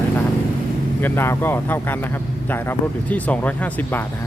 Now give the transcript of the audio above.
นะครับ เงินดาวน์ก็เท่ากันนะครับ จ่ายรับรถอยู่ที่ 250 บาทนะฮะ